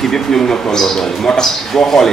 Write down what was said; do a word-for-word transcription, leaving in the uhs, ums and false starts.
Équipe yëpp ñoom ñoo tolloo doole, moo tax boo xoolee.